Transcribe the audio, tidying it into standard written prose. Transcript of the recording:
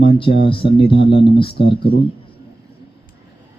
सन्निधानाला नमस्कार करून.